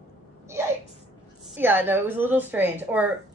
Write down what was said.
Yikes. Yeah, no, it was a little strange. Or